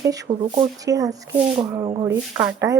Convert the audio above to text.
শুরু করছি আজকে ঘড়ির কাঁটায়।